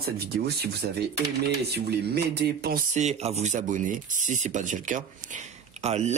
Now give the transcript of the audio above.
Cette vidéo, si vous avez aimé et si vous voulez m'aider, pensez à vous abonner, si c'est pas déjà le cas, à